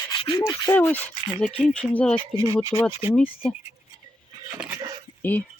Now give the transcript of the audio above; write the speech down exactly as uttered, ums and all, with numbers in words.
Ну, все, ось закінчимо. Зараз піду готувати місце. І